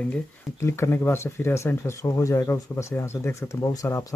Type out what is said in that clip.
Click करने के बाद से फिर ऐसा इंटरफेस शो हो जाएगा। उसके बाद से यहाँ से देख सकते हैं बहुत सारा ऑप्शन।